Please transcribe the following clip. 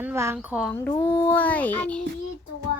วางของด้วย อันนี้ตัว